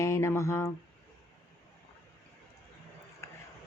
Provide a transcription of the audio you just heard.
નમઃ.